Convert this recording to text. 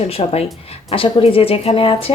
সবাই? আশা করি যে যেখানে আছেন।